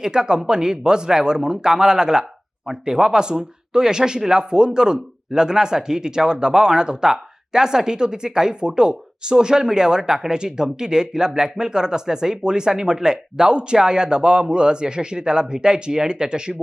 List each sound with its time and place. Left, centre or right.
0.0 s speech: centre